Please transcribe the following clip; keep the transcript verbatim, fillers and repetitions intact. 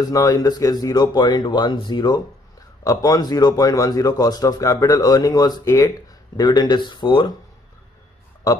Now in this case zero point one zero upon zero point one zero cost of capital. Earning was eight, dividend is four.